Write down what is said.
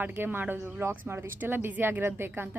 ಅಡುಗೆ ಮಾಡೋದು, ವ್ಲಾಗ್ಸ್ ಮಾಡೋದು, ಇಷ್ಟೆಲ್ಲ ಬ್ಯುಸಿ ಆಗಿರೋದು ಬೇಕಾ ಅಂತ.